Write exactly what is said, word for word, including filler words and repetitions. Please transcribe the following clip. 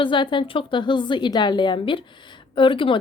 Zaten çok da hızlı ilerleyen bir örgü modeli.